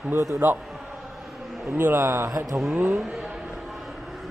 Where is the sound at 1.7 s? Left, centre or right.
Right.